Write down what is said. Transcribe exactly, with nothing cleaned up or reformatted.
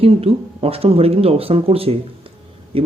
কিন্তু অষ্টম ঘরে কিন্তু অবস্থান করছে।